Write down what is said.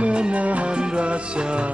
Menahan rasa.